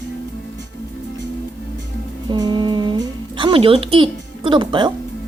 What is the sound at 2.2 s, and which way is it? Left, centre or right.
Speech, centre.